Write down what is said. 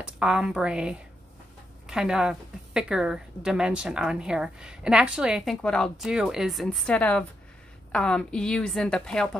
ombre kind of thicker dimension on here. And actually, I think what I'll do is instead of using the Pale